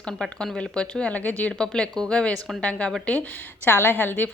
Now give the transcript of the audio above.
పట్టుకొని వెళ్ళిపోవచ్చు. అలాగే జీడిపప్పులు ఎక్కువగా వేసుకుంటాం కాబట్టి చాలా హెల్తీ.